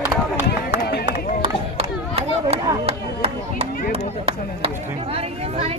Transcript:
ये बहुत अच्छा।